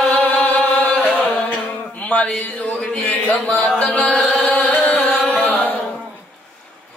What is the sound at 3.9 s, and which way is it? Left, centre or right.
Music, left.